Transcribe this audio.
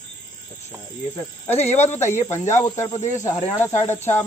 अच्छा ये सर, अच्छा ये बात बताइए, पंजाब, उत्तर प्रदेश, हरियाणा साइड अच्छा।